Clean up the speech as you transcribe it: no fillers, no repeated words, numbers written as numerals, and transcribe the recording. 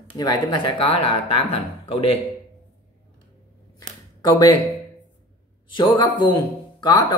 Như vậy chúng ta sẽ có là 8 hình, câu D. Câu B, số góc vuông có trong.